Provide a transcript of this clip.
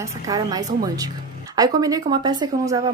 Essa cara mais romântica. Aí combinei com uma peça que eu não usava.